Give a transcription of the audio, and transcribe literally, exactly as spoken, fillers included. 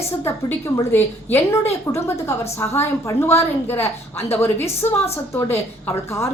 தேசத்தை பிடிக்கும் பொழுது என்னுடைய குடும்பத்துக்கு அவர் சகாயம் பண்ணுவார் என்கிற அந்த ஒரு விசுவாசத்தோடு அவள் கார்.